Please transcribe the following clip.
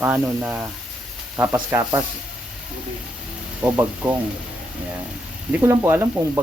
Paano na kapas-kapas o bagkong. Yan. Hindi ko lang po alam kung